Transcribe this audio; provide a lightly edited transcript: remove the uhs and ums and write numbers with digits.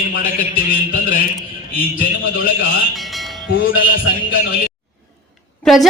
ಏನ್ ಮಾಡಕತ್ತೀವಿ ಅಂತಂದ್ರೆ, ಈ ಜನ್ಮದೊಳಗ ಕೂಡಲ ಸಂಗನೊಲಿ. ಪ್ರಜಾ.